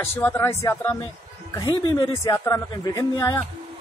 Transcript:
आशीर्वाद रहा इस यात्रा में, कहीं भी मेरी इस यात्रा में कोई विघ्न नहीं आया।